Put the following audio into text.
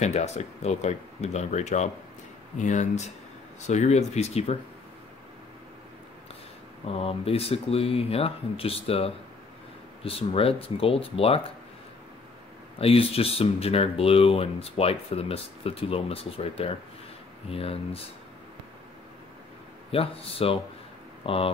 Fantastic. They look like they've done a great job. And so here we have the Peacekeeper. Basically, yeah, and just some red, some gold, some black. I used just some generic blue and white for the two little missiles right there. And yeah, so.